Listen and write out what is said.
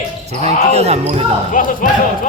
재상이 찢어서 안 먹는잖아. 좋았어, 좋았어.